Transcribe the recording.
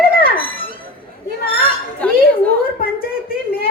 ಇವ ಈ ಊರ್ ಪಂಚಾಯತಿ.